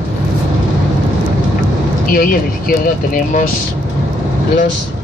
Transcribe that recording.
Y ahí a la izquierda tenemos los